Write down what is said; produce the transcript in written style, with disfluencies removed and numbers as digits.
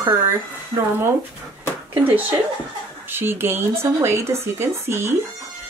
Her normal condition. She gained some weight, as you can see.